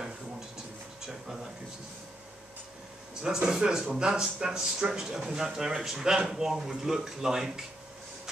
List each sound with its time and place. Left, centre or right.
3.2 s speech: centre